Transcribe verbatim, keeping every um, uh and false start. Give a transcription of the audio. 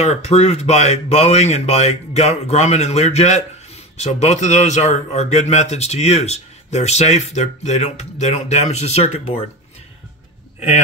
Are approved by Boeing and by Grumman and Learjet. So both of those are, are good methods to use. They're safe. They're, they don't, they don't damage the circuit board. And